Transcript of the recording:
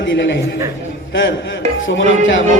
दिलेलं आहे. तर समोर आमच्या.